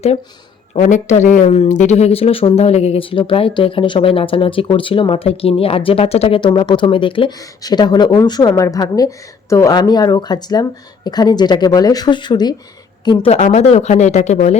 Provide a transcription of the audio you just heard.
অনেকটা দেরি হয়ে গেছিলো, সন্ধ্যাও লেগে গেছিলো প্রায়। তো এখানে সবাই নাচানাচি করছিল মাথায় কি নিয়ে। আর যে বাচ্চাটাকে তোমরা প্রথমে দেখলে সেটা হলো অংশু, আমার ভাগ্নে। তো আমি আর ও খাচ্ছিলাম এখানে যেটাকে বলে সুরসুরি, কিন্তু আমাদের ওখানে এটাকে বলে।